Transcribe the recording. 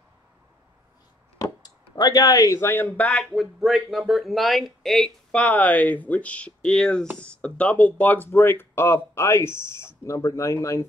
All right, guys, I am back with break number 985, which is a double box break of ice, number 995.